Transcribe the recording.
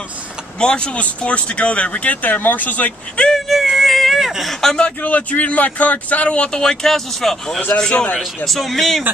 Marshall was forced to go there. We get there, Marshall's like, I'm not going to let you eat in my car because I don't want the White Castle smell. What was that again? So me,